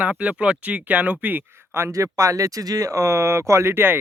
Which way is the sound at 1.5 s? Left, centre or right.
Right.